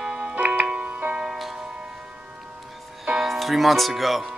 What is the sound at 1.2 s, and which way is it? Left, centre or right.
Music, centre.